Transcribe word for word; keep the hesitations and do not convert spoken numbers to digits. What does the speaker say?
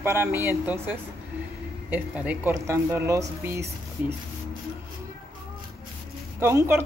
Para mí, entonces, estaré cortando los biscuits. Con un corte.